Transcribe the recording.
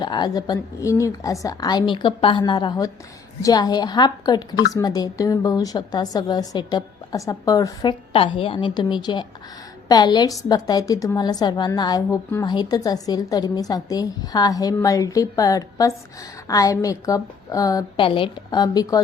आज आपण युनिक असं आय मेकअप पाहणार आहोत, जे आहे हाफ कट क्रीजमध्ये. तुम्ही बघू शकता, सगळं सेटअप असा परफेक्ट आहे आणि तुम्ही जे पॅलेट्स बघताय ते तुम्हाला सर्वांना I hope माहीतच असेल, तरी मी सांगते. हा आहे multipurpose eye makeup palette because.